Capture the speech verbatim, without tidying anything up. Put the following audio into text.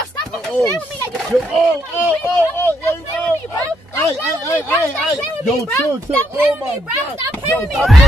Stop fucking playing with me like you. Yo, oh, oh, oh, oh, yo, oh, hey, hey, hey, hey, hey. Yo, chill, chill. Oh my God. Stop playing with me, bro.